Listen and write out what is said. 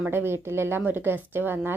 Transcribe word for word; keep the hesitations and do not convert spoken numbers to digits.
നമ്മുടെ വീട്ടിലെല്ലാം ഒരു ഗസ്റ്റ് വന്നാൽ.